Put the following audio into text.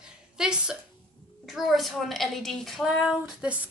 This Draw It On LED cloud, this